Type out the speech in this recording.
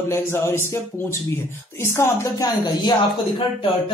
Legs और इसके पूंछ भी है। तो इसका मतलब क्या है, ये आपको दिख रहा है।